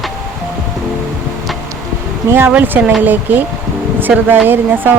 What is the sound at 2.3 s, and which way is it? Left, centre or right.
Speech, right.